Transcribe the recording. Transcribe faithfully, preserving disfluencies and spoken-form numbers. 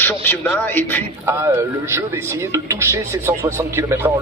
Championnat et puis à le jeu d'essayer de toucher ces cent soixante kilomètres heure.